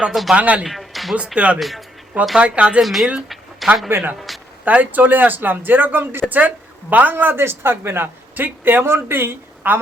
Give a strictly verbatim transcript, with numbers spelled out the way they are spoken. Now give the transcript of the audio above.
তো বাঙালি, বুঝতে হবে, কথায় কাজে মিল থাকবে না। তাই চলে আসলাম, যেরকম দিচ্ছেন বাংলাদেশ থাকবে না, ঠিক তেমনটি।